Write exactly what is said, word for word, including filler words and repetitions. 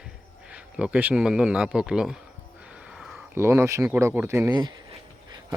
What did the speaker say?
Location ಬಂದು Napoklu. Loan option ಕೂಡ ಕೊಡ್ತೀನಿ.